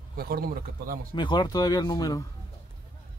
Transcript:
Mejor número que podamos. Mejorar todavía el número.